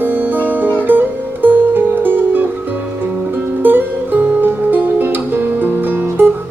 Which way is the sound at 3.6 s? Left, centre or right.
Right.